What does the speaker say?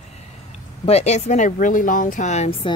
But it's been a really long time since